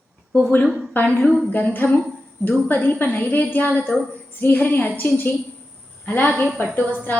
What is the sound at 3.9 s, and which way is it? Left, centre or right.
Speech, centre.